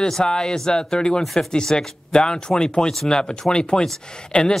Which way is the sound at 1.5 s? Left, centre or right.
Centre.